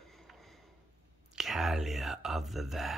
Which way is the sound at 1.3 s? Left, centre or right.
Centre.